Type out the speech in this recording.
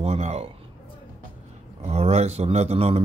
One off. All right, so nothing on the